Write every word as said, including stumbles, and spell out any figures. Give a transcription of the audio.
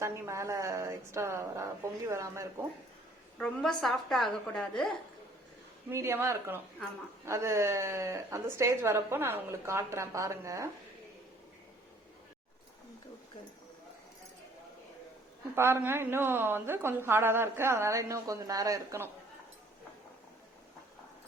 தண்ணி மேலே எக்ஸ்ட்ரா வரா பொங்கி வராமல் இருக்கும். ரொம்ப சாஃப்டாக ஆகக்கூடாது, மீடியமாக இருக்கணும். ஆமாம். அது அந்த ஸ்டேஜ் வரப்போ நான் உங்களுக்கு காட்டுறேன் பாருங்க. பாருங்க, இன்னும் வந்து கொஞ்சம் ஹார்டாக தான் இருக்கு. அதனால இன்னும் கொஞ்சம் நேரம் இருக்கணும்.